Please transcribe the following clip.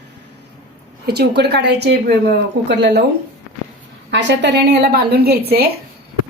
ह्याची उकड काढायची कुकरला लावून. अशा तऱ्हेने ह्याला बांधून घ्यायचे.